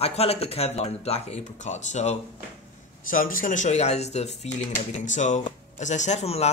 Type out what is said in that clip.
I quite like the Kevlar and the black apricot, so I'm just gonna show you guys the feeling and everything. So as I said from